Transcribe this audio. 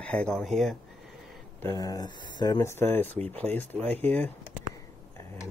Hang on here. The thermistor is replaced right here, and